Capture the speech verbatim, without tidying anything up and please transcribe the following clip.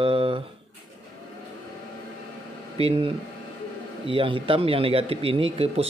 Pin yang hitam yang negatif ini ke posisi.